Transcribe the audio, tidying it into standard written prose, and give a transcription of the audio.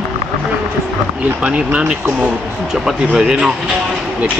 Y el paneer naan es como un chapati relleno de